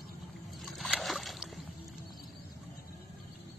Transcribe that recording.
(no speech)